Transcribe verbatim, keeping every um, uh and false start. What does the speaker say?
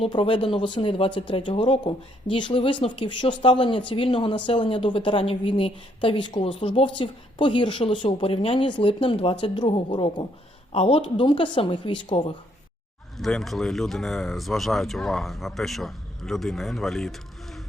Проведено восени двадцять третього року, дійшли висновків, що ставлення цивільного населення до ветеранів війни та військовослужбовців погіршилося у порівнянні з липнем двадцять другого року. А от думка самих військових. Де інколи люди не зважають увагу на те, що людина інвалід.